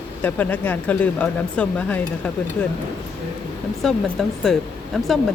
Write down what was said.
แต่พนักงานเขาลืมเอาน้ำส้มมาให้นะคะเพื่อนๆ น้ำส้มมันต้องเสิร์ฟ น้ำส้มมัน